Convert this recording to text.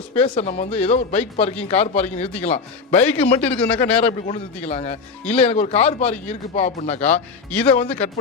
ஸ்பேஸை நம்ம வந்து ஏதோ ஒரு bike parking, car parking நிறுத்திக்கலாம். Bike மட்டும் இருக்குதுனாக்கா நேராக இப்படி கொண்டு நிறுத்திக்கலாங்க. இல்லை எனக்கு ஒரு கார் பார்க்கிங் இருக்குப்பா அப்படின்னாக்கா இதை வந்து கட்.